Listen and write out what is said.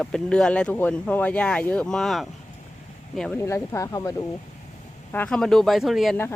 เป็นเดือนแล้วทุกคน เพราะว่าหญ้าเยอะมาก เนี่ยวันนี้เราจะพาเข้ามาดูใบทุเรียนนะคะ